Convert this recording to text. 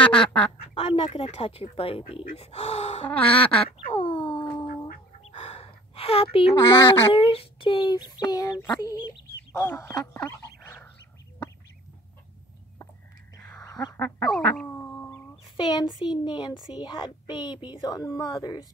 I'm not going to touch your babies. Oh, happy Mother's Day, Fancy. Oh. Oh, Fancy Nancy had babies on Mother's